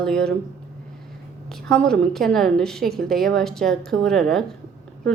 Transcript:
Alıyorum. Hamurumun kenarını şu şekilde yavaşça kıvırarak.